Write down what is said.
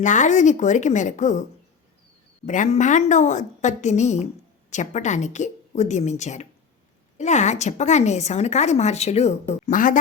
నారదుని కోరిక మేరకు బ్రహ్మాండోత్పత్తిని చెప్పటానికి ఉద్యమించారు. ఇలా చెప్పగానే శౌనకాది మహర్షులు.